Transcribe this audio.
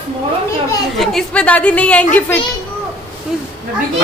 इस पे दादी नहीं आएंगी फिट।